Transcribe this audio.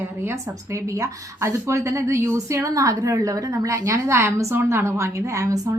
ചെയ്യുക, സബ്സ്ക്രൈബ് ചെയ്യുക. അതുപോലെ തന്നെ ഇത് യൂസ് ചെയ്യണമെന്ന് ആഗ്രഹമുള്ളവർ ഞാനിത് ആമസോണിൽ നിന്നാണ് വാങ്ങിയത്. ആമസോണിൽ.